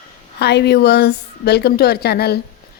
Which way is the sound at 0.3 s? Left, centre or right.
Left.